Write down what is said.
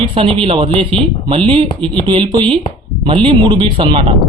Beats అనేవి ఇలా వదిలేసి మళ్ళీ ఇటు వెళ్ళిపోయి మళ్ళీ 3 బీట్స్ అన్నమాట.